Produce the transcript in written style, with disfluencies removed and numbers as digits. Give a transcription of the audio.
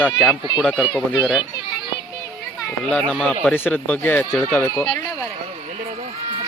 Camp ಕೂಡ ಕರ್ಕೊ ಬಂದಿದ್ದಾರೆ. ಇವರೆಲ್ಲ ನಮ್ಮ ಪರಿಸರದ ಬಗ್ಗೆ ತಿಳ್ಕೋಬೇಕು.